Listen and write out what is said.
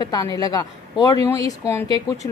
बताने लगा और यूं इस कौम के कुछ।